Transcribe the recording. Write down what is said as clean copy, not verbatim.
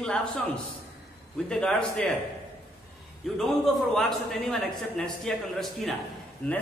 Love songs with the girls there. You don't go for walks with anyone except Nastia Kondrashkina.